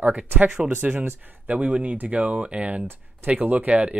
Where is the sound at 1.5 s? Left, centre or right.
Right.